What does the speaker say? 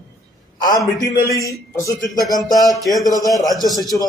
ಆ ಮೀಟಿಂಗ್ನಲ್ಲಿ ಪ್ರಸ್ತುತ ಇರ್ತಕ್ಕಂಥ ಕೇಂದ್ರದ ರಾಜ್ಯ ಸಚಿವರು.